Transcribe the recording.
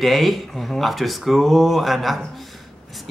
Day after school and.